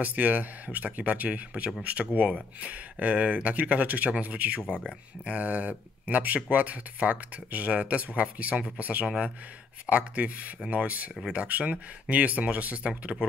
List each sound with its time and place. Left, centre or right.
0.0 s speech: right
9.0 s speech: centre
9.8 s speech: right